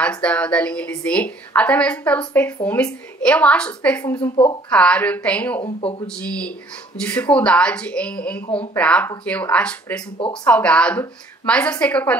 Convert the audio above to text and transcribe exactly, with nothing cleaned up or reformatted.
Da, da linha Elysée, até mesmo pelos perfumes. Eu acho os perfumes um pouco caros, eu tenho um pouco de dificuldade em, em comprar, porque eu acho o preço um pouco salgado, mas eu sei que a qualidade